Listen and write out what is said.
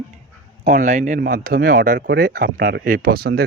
অনলাইনের মাধ্যমে অর্ডার করে আপনার এই পছন্দের।